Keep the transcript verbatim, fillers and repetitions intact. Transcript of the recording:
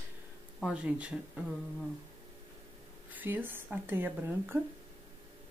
Ó, gente, uh, fiz a teia branca.